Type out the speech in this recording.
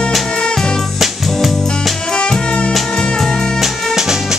(no speech)